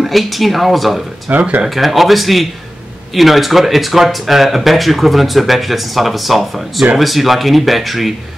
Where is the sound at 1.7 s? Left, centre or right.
Centre.